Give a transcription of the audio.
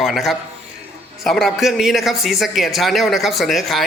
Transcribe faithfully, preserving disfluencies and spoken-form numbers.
ก่อนนะครับ สำหรับเครื่องนี้นะครับศรีสะเกษชาแนลนะครับเสนอขาย